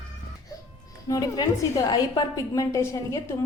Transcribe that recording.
ನೋಡಿ ಫ್ರೆಂಡ್ಸ್, ಇದು ಹೈಪರ್ ಪಿಗ್ಮೆಂಟೇಷನ್ಗೆ ತುಂಬ.